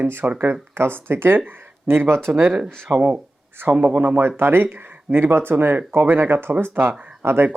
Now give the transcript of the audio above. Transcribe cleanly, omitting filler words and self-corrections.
সরকারের কাছ থেকে নির্বাচনের সম্ভাবনাময় তারিখ, নির্বাচনে কবে নাগাদ হবে তা আদায়।